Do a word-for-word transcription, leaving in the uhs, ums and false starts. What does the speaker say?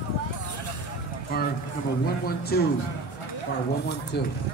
Car number one one two. Car one one two.